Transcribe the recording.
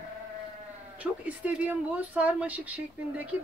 Çok istediğim bu sarmaşık şeklindeki.